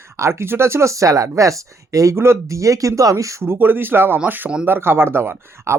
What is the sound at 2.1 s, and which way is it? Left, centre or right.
Speech, right.